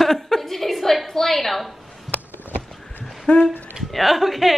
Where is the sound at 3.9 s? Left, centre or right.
Centre.